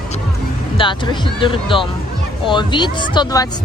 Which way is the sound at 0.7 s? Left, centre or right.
Centre.